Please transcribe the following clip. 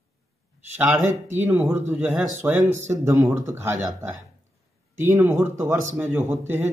3.5 मुहूर्त जो है स्वयं सिद्ध मुहूर्त कहा जाता है। 3 मुहूर्त वर्ष में जो होते हैं।